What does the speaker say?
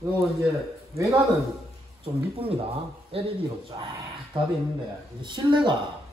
요 이제 외관은 좀 이쁩니다. LED로 쫙 다 돼 있는데 실내가.